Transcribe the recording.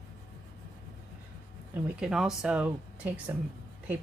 And we can also take some paper.